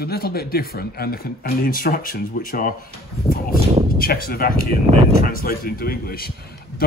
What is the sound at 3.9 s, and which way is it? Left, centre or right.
Speech, left.